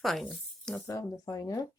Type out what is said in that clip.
Fajnie, naprawdę fajnie.